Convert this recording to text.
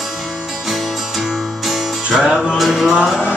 Traveling light.